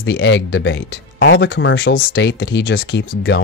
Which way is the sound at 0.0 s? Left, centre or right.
Left.